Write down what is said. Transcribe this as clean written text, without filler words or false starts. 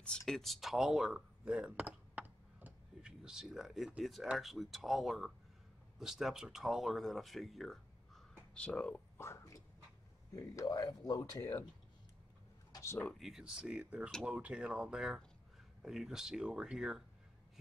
It's taller than, if you can see that, it's actually taller. The steps are taller than a figure. So here you go. I have Lotan. So you can see there's Lotan on there, and you can see over here.